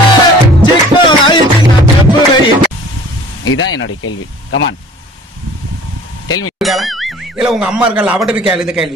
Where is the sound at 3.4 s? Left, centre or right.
Left.